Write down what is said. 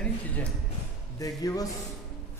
चीज़ें, they give us.